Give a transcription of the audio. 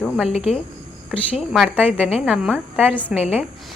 ಮಲ್ಲಿಗೆ ಕೃಷಿ ಮಾಡ್ತಾ ಇದ್ದೇನೆ ನಮ್ಮ ಟ್ಯಾರಿಸ್ ಮೇಲೆ.